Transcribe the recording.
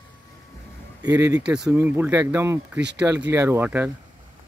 এর এদিকটা সুইমিং পুলটা একদম crystal clear water.